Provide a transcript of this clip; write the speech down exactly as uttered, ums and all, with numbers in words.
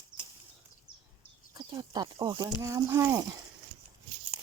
เขาเจ้าตัดออกแล้วงามให้